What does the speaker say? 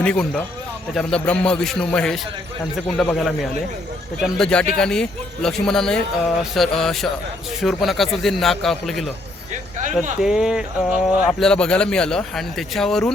कुंड, त्याच्यानंतर ब्रह्म, विष्णू, महेश यांचे कुंड बघायला मिळाले. त्याच्यानंतर ज्या ठिकाणी लक्ष्मणाने शूर्पणखाचं जे नाक कापलं गेलं, तर ते आपल्याला बघायला मिळालं आणि त्याच्यावरून.